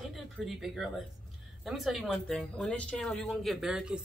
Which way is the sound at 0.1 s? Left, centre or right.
Centre.